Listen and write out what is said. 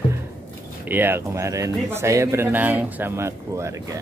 Ya, kemarin saya berenang sama keluarga.